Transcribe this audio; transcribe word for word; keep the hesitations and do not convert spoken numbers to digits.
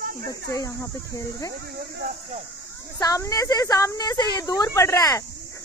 बच्चे यहाँ पे खेल रहे हैं। सामने से सामने से ये दूर पड़ रहा है।